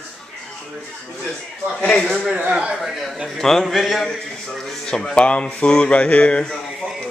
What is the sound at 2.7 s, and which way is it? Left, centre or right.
Speech, centre.